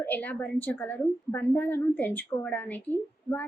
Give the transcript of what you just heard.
ఎలా భరించగలరు? బంధాలను తెంచుకోవడానికి వారి.